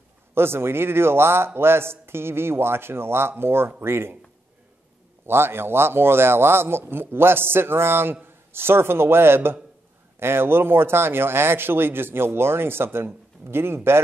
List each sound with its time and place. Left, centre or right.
0.3 s speech: right
5.2 s a man's voice: right